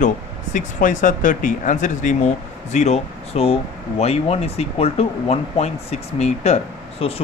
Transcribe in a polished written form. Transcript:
6 5 are 30. Answer is Remo 0. So y1 is equal to 1.6 meter. So